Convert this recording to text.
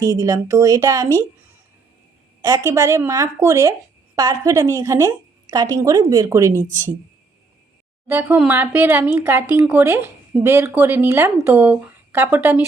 দিয়ে দিলাম। তো এটা আমি একেবারে মাপ করে পারফেক্ট আমি এখানে কাটিং করে বের করে নিচ্ছি। দেখো মাপের আমি কাটিং করে বের করে নিলাম। তো কাপড়টা আমি